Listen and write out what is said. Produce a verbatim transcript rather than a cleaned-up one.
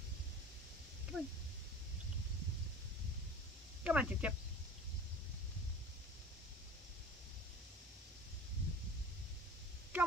Come on. Come on, Chip Chip. Come